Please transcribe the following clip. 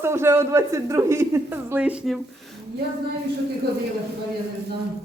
Вже о 22 з лишнім. Я знаю, що ти ходила, хіба я не знаю.